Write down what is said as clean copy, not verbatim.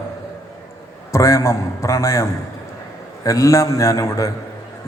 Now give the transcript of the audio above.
പ്രേമം, പ്രണയം എല്ലാം ഞാനിവിടെ.